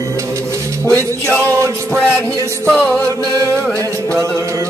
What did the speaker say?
With George Pratt, his partner, and his brother.